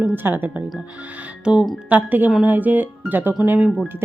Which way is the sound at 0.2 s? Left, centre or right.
Right.